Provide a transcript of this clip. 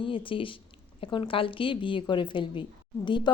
নিয়েছিস, এখন কালকেই বিয়ে করে ফেলবি। দীপা।